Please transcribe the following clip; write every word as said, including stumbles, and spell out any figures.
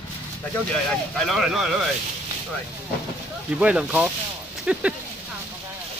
来，小姐来来来，来来来来来。一尾两箍。